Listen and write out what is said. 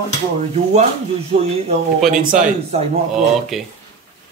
You want, you show it. Put inside. Inside, no Oh, okay.